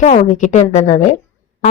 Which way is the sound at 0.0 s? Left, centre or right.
Left.